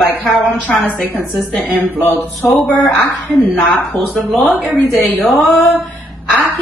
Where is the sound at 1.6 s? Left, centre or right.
Right.